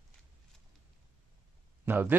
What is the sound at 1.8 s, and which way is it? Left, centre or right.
Speech, right.